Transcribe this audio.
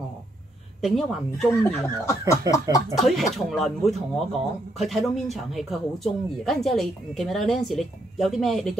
我，定抑或唔中意我？佢係從來唔會同我講，佢睇到邊場戲佢好中意。跟住之後你唔記唔記得呢陣時你有啲咩？你對？